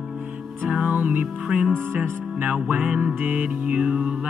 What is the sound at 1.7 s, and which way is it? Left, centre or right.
Music, right.